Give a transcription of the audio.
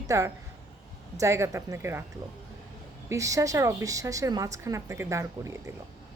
তার জায়গাতে আপনাকে রাখলো, বিশ্বাস আর অবিশ্বাসের মাঝখানে আপনাকে দাঁড় করিয়ে দিল।